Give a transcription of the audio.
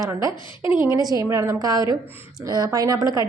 എനിക്കിങ്ങനെ ചെയ്യുമ്പോഴാണ് നമുക്ക് ആ ഒരു പൈനാപ്പിൾ.